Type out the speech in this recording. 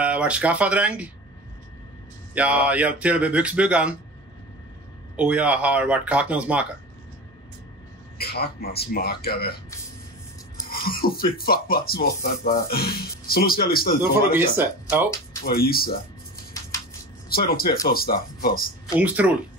Varit skaffadräng. Jag har hjälpt till vid byxbyggan. Och jag har varit kakmansmakare. Kakmansmakare. Fy fan vad svårt detta är. Så nu ska jag lista ut Då får du gissa. Ja. Vad jag gissa. Säg de tre första först. Ugnstroll.